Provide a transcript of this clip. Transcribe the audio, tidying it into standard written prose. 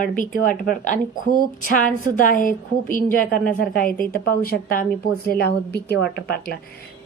BK water park आणि खूप छान सुद्धा आहे, खूप एन्जॉय करण्यासारखं आहे. ते इथं पाहू शकता, आम्ही पोहोचलेलो आहोत BK water पार्कला.